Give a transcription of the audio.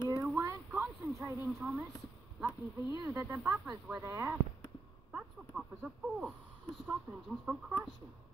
You weren't concentrating, Thomas. Lucky for you that the buffers were there. That's what buffers are for, to stop engines from crashing.